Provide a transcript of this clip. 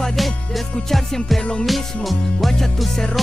De escuchar siempre lo mismo. Guacha tus errores.